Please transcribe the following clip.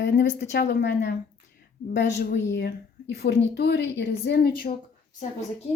Не вистачало в мене бежевої і фурнітури, і резиночок. Все позакінчилося.